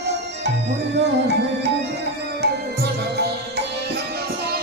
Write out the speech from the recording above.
(no speech)